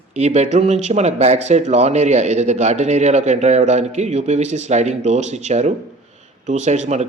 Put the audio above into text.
ఈ బెడ్రూమ్ నుంచి మనకు back side lawn area ఏదైతే గార్డెన్ ఏరియాలోకి ఎంటర్ అవ్వడానికి UPVC sliding doors ఇచ్చారు. టూ సైడ్స్ మనకు.